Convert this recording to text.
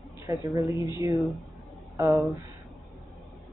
Because it relieves you of